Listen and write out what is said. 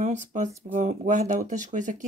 Você pode guardar outras coisas aqui.